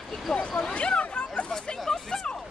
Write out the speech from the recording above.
You don't help us a single soul.